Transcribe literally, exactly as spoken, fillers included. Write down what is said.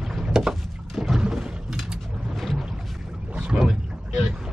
Smelly.